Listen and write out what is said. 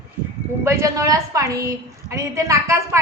मुंबईच्या नळास पाणी आणि इथे नाकास पाणी.